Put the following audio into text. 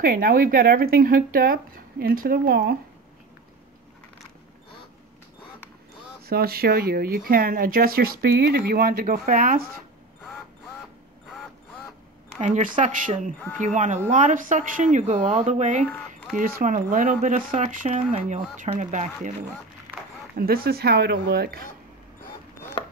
Okay, now we've got everything hooked up into the wall. So I'll show you. You can adjust your speed if you want to go fast. And your suction. If you want a lot of suction, you go all the way. If you just want a little bit of suction, then you'll turn it back the other way. And this is how it'll look.